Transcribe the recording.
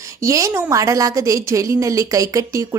ಏನು ಮಾಡಲಾಗದೆ ಜೈಲಿನಲ್ಲಿ ಕೈಕಟ್ಟಿ.